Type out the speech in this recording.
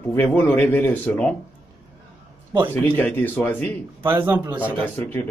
Pouvez-vous nous révéler ce nom? Bon, celui qui a été choisi par exemple, par la structure.